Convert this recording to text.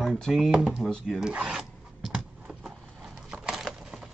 19. Let's get it.